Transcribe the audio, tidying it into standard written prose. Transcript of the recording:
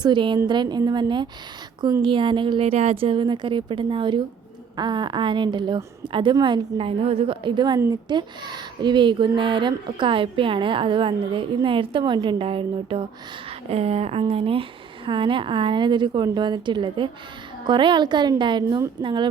സുരേന്ദ്രൻ എന്ന് പറഞ്ഞ കുങ്കിയാനകളിലെ രാജാവ് എന്നൊക്കെ അറിയപ്പെടുന്ന ആ ഒരു ആനയുണ്ടല്ലോ, അതും വന്നിട്ടുണ്ടായിരുന്നു. ഇത് വന്നിട്ട് ഒരു വൈകുന്നേരം ഒക്കെ ആയപ്പോഴാണ് അത് വന്നത്. ഇത് നേരത്തെ പോയിട്ടുണ്ടായിരുന്നു കേട്ടോ. അങ്ങനെ ആനനെ ഇതിൽ കൊണ്ടുവന്നിട്ടുള്ളത്. കുറേ ആൾക്കാരുണ്ടായിരുന്നു. ഞങ്ങൾ.